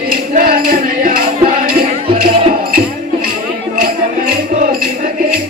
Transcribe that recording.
తనయ ప్రాణేశ్వర.